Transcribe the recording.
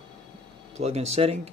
Plugin setting.